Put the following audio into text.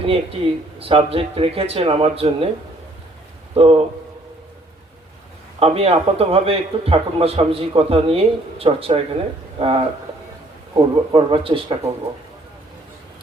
তিনি একটি সাবজেক্ট রেখেছেন আমার জন্যে। তো আমি আপাতভাবে একটু ঠাকুরমা স্বামীজির কথা নিয়েই চর্চা এখানে করবার চেষ্টা করব।